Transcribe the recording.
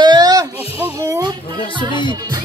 On se regroupe. On sourit.